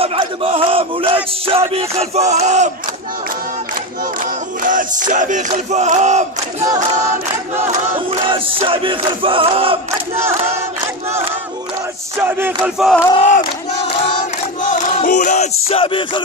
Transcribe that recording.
عدمهم، ولاد الشعب خلفهم، ولاد الشعب خلفهم، ولاد الشعب خلفهم، ولاد الشعب خلفهم، ولاد الشعب خلفهم.